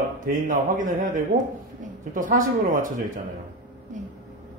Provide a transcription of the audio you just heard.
돼 있나 확인을 해야 되고 네. 지금 또 40으로 맞춰져 있잖아요. 네.